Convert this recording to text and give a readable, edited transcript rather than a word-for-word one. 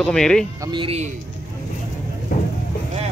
Kemiri? Kemiri.